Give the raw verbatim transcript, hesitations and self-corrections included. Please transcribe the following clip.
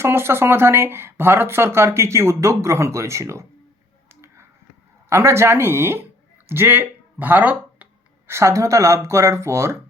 সমস্যা সমাধানে ভারত সরকার কী কী উদ্যোগ গ্রহণ করেছিল? আমরা জানি যে ভারত স্বাধীনতা লাভ করার পর।